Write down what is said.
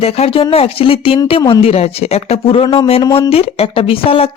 দেখার জন্য অ্যাকচুয়ালি তিনটে মন্দির আছে, একটা পুরনো মেন মন্দির, একটা বিশাল।